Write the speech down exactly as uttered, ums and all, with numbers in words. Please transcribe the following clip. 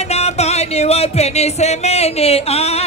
Namba niwape nisemeni.